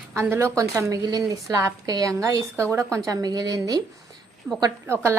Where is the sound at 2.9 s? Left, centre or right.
Right.